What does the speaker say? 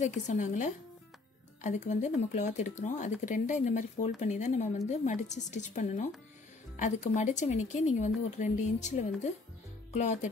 வைக்க சொன்னாங்களே, அதுக்கு வந்து நம்ம கிளாத் எடுக்கிறோம். அதுக்கு ரெண்டாக இந்த மாதிரி ஃபோல்ட் பண்ணி தான் நம்ம வந்து மடித்து ஸ்டிச் பண்ணணும். அதுக்கு மடித்த மணிக்கு நீங்கள் வந்து ஒரு 2 இன்ச்சில் வந்து கிளாத்.